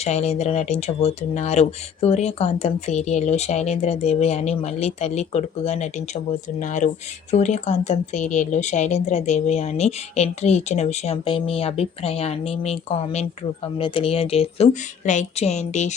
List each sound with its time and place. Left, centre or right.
0.0 s speech: left